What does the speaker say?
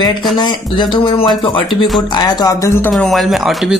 Wait करना है। तो जब तक मेरे मोबाइल पे OTP code आया तो आप देख सकते हो मेरे मोबाइल में OTP।